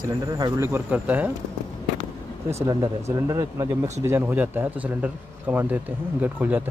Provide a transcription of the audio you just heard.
Cylinder hydraulic work करता है। तो ये सिलेंडर है, सिलेंडर इतना जब मिक्स डिजाइन हो जाता है तो सिलेंडर कमांड देते हैं, गेट खुल जाता है।